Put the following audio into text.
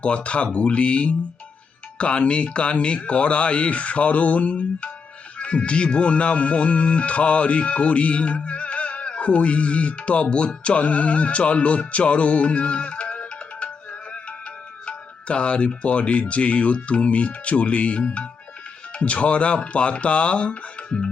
কথাগুলি কানে কানে করায় স্মরণ, দিব না মন্থর করি হই তব চঞ্চল চরণ। তারপরে যেও তুমি চলে, ঝরা পাতা।